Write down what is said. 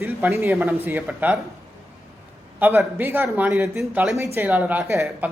பணி நியமனம் செய்யப்பட்டார். அவர் பீகார் மாநிலத்தின் தலைமைச் செயலாளராக.